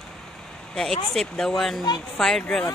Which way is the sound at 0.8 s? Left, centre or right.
Centre.